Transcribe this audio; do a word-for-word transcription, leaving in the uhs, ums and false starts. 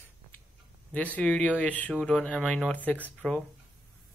This video is shoot on M I Note six Pro.